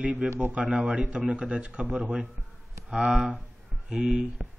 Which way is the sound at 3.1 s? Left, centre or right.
Centre.